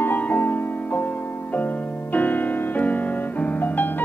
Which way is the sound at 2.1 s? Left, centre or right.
Left.